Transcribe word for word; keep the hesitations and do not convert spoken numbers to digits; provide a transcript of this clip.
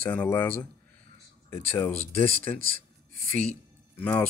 Analyzer. It tells distance, feet, miles.